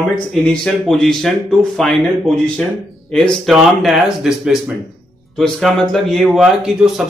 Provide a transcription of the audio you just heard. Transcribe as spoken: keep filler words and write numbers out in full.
Its initial position to final position is termed as displacement. तो इसका मतलब ये हुआ कि जो सब।